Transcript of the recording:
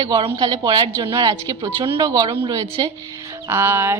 গরমকালে পরার জন্য। আর আজকে প্রচণ্ড গরম রয়েছে। আর